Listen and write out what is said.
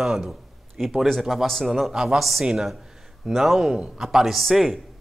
E, por exemplo, a vacina não aparecer,